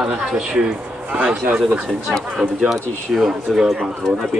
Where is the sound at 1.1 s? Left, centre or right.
Right.